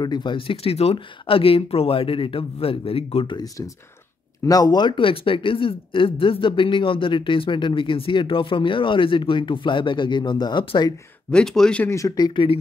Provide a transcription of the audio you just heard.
2560 zone again provided it a very, very good resistance. Now what to expect is this the beginning of the retracement and we can see a drop from here, or is it going to fly back again on the upside? Which position you should take trading?